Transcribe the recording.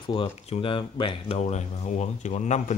Phù hợp chúng ta bẻ đầu này và uống chỉ có 5%